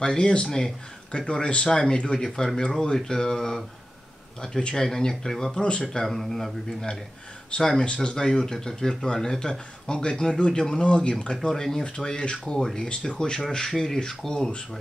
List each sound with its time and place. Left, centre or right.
0.0 s speech: left
5.6 s speech: left
5.9 s speech: centre; by 11.3 s left
11.4 s speech: centre
12.5 s speech: centre